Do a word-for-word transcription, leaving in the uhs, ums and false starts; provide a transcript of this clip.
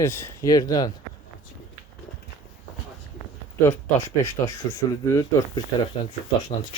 Yerdən dörd daş, beş daş kürsülüdür. Dörd bir tərəfdən cüt daşla.